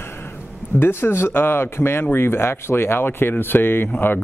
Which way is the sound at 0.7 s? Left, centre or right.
Left.